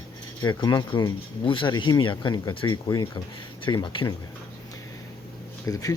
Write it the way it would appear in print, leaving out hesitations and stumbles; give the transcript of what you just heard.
그러니까 그만큼 무살의 힘이 약하니까 저기 고이니까 저기 막히는 거야. 그래서.